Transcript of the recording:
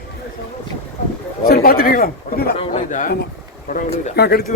சரி, பார்த்துட்டீங்களா? இதுதான். ஆமாம், நான் கடிச்சது.